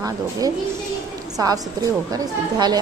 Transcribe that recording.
धो के साफ सुथरे होकर इस विद्यालय।